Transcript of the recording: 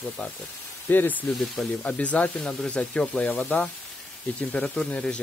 Вот так вот. Перец любит полив. Обязательно, друзья, теплая вода и температурный режим.